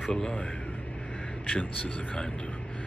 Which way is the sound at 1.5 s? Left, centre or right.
Left.